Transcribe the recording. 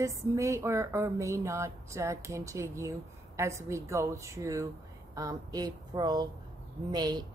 This may or may not continue as we go through April, May,